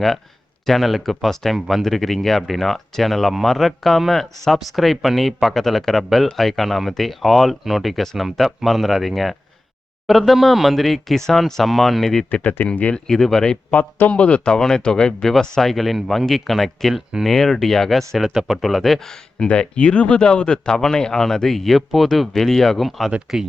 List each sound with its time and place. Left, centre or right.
0.6 s speech: centre
1.5 s speech: centre
1.8 s speech: centre
12.3 s speech: left
13.1 s speech: centre
13.7 s a man's voice: left
14.1 s speech: left
15.2 s speech: centre
15.7 s speech: centre
19.5 s speech: left; by 22.8 s centre
22.8 s speech: centre